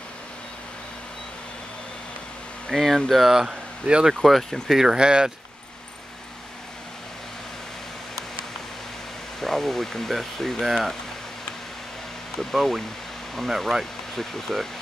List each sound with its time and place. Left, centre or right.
2.7 s speech: centre
3.3 s speech: centre
3.9 s speech: right
4.2 s speech: centre
4.6 s speech: centre
9.4 s speech: centre
12.4 s speech: centre